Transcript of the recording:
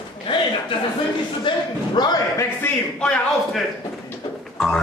Hey, das sind die Studenten. Roy, Maxime, euer Auftritt.